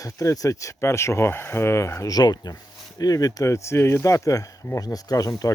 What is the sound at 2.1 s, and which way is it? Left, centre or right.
Speech, left.